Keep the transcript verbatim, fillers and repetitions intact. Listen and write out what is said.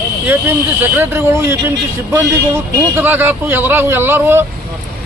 A P M C ಸೆಕ್ರೆಟರಿಗಳು, A P M C ಸಿಬ್ಬಂದಿಗಳು ತೂಕದಾಗಾತು ಎದುರಾಗು ಎಲ್ಲರೂ.